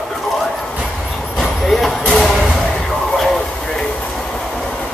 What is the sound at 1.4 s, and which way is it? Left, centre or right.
Clip-clop, centre.